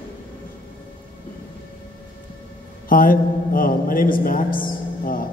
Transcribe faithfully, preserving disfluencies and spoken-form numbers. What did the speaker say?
Hi, uh, my name is Max. Uh,